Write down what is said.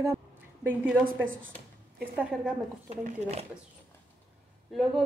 22 pesos. Esta jerga me costó 22 pesos. Luego